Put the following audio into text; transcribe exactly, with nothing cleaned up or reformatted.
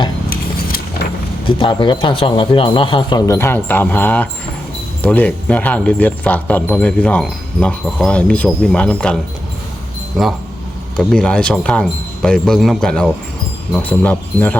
ติดตามไปกับทางช่องแล้วพี่น้องเนาะทางช่องเดินทางตามหา ตัวเลขแนวทางเด็ดๆฝากตอนพ่อแม่พี่น้องเนาะก็ขอให้มีโชคมีหมาน้ำกัน เนาะ ก็มีหลายช่องทางไปเบิ่งน้ำกันเอา เนาะสำหรับแนวทาง